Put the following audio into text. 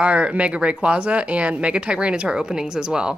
Our Mega Rayquaza and Mega Tyranitar openings as well.